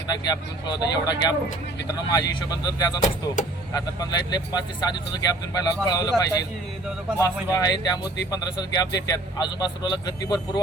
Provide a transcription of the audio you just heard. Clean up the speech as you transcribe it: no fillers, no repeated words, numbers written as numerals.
Gap घेऊन पळवतं. एवढा gap मित्रांनो माझ्या हिशोबाने तर त्याचा नसतो. आता 15 इथले 5 ते 6 दिवसाचा गॅप देऊन पहिला पळवलं पाहिजे. वासरू आहे, त्यामुळे ती 15 दिवसाचा गॅप देतात. अजून वासरूला गती भरपूर.